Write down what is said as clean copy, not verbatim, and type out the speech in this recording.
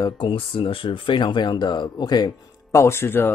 公司呢是非常非常的 OK，保持着。